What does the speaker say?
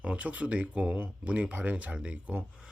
촉수도 있고 무늬 발현이 잘 돼 있고.